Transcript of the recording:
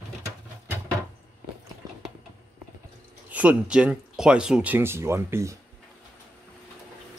瞬间快速清洗完毕。